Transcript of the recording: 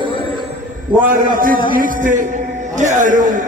Waarintid giigte ge'arow.